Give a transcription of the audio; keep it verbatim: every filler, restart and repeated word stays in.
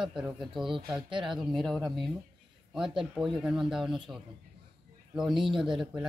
Pero que todo está alterado. Mira ahora mismo, ¿dónde está el pollo que nos han dado a nosotros? Los niños de la escuela.